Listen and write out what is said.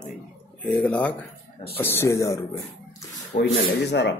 1,80,000 रुपये। ओरिजिनल है जी सारा।